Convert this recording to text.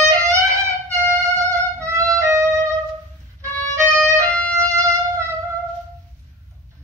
(no speech)